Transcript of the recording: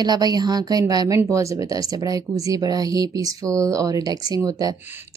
अलावा यहाँ का इन्वायरमेंट बहुत ज़बरदस्त है, बड़ा ही कोज़ी, बड़ा ही पीसफुल और रिलैक्सिंग होता है।